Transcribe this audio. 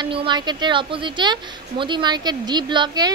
New মার্কেটের অপোজিটে Modi market D ব্লকের।